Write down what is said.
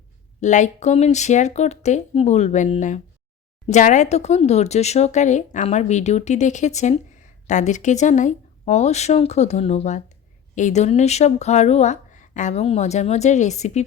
Like, comment, share করতে ভুলবেন না। যারা এতক্ষণ ধৈর্য সহকারে আমার ভিডিওটি দেখেছেন তাদেরকে জানাই অসংখ্য ধন্যবাদ। এই ধরনের সব ঘরোয়া এবং মজার মজার রেসিপি।